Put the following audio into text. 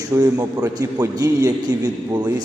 Чуємо про ті події, які відбулися.